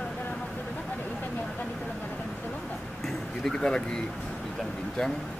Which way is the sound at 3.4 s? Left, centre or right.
Centre.